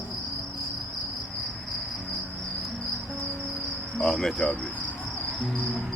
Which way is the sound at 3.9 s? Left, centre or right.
Centre.